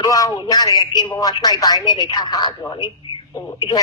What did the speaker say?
တို့က ဟိုညတွေက ကင်းပုန်းက စနိုက်ပါနဲ့လည်း ချထားတာဆိုတော့လေ ဟိုအရ